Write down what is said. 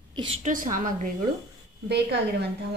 ಇಷ್ಟು ಸಾಮಗ್ರಿಗಳು ಬೇಕಾಗಿರುವಂತಹ.